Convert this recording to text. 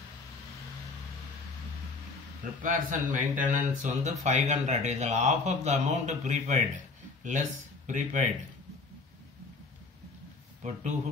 Repairs and maintenance வந்து 500. இதில் half of the amount prepaid, less prepaid. இப்போ two.